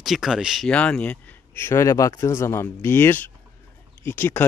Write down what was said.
2 karış. Yani şöyle baktığınız zaman 1, 2 karış.